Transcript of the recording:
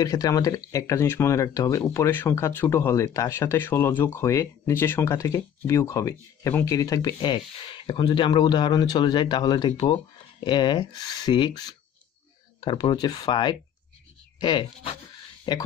এর ক্ষেত্রে আমাদের একটা জিনিস মনে রাখতে হবে, উপরের সংখ্যা ছোট হলে তার সাথে 16 যোগ হয়ে নিচের সংখ্যা থেকে বিয়োগ হবে এবং ক্যারি থাকবে 1। এখন যদি আমরা উদাহরণে চলে যাই তাহলে দেখব A6, তারপর হচ্ছে 5 A। এখন।